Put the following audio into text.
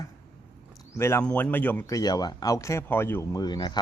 เวลาม้วนมะยมเกลียวอ่ะเอาแค่พออยู่มือนะครับ